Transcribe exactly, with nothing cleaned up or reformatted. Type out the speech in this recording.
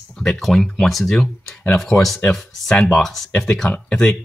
Bitcoin wants to do. And of course, if Sandbox, if they come, if they